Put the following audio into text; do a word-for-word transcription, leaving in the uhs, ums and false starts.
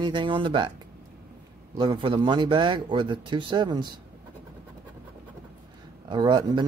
Anything on the back. Looking for the money bag or the two sevens. A rotten banana.